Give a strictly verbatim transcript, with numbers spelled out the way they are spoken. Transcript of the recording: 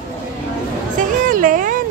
Si Helen!